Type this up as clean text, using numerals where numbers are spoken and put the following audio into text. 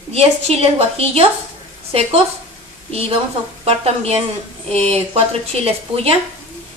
10 chiles guajillos secos y vamos a ocupar también 4 chiles puya.